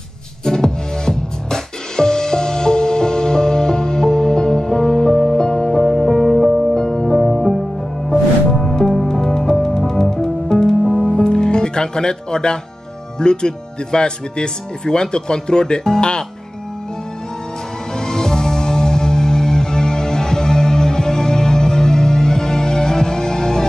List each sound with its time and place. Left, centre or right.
0.5 s music: centre
6.7 s music: centre
9.3 s music: centre
13.2 s speech: left
17.9 s music: centre